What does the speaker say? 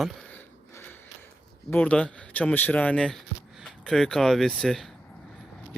Burada çamaşırhane, köy kahvesi.